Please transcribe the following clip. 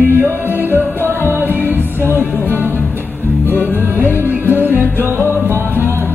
有一个华丽笑容，为你可怜卓玛。